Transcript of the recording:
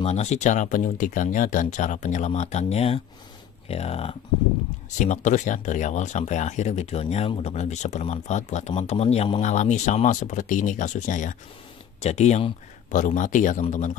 Bagaimana sih cara penyuntikannya dan cara penyelamatannya? Ya, simak terus ya dari awal sampai akhir videonya, mudah-mudahan bisa bermanfaat buat teman-teman yang mengalami sama seperti ini kasusnya ya. Jadi yang baru mati ya teman-teman.